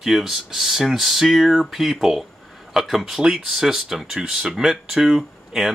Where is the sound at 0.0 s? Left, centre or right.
Centre.